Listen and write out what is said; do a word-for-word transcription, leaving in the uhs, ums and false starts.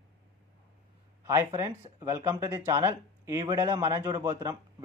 Hi friends, welcome to the channel. ఈ వీడియోలో మనం చూడబోతున్నాం.